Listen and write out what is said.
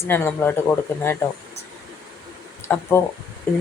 നമ്മളോട്ട് കൊടുക്കുന്നത് കേട്ടോ. അപ്പോൾ.